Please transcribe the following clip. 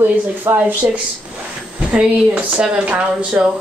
Weighs like 5, 6, maybe even 7 pounds, so.